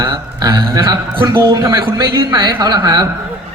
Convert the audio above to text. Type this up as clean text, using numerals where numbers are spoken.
อ่า นะครับ คุณบูมทำไมคุณไม่ยื่นไมค์ให้เขาล่ะครับ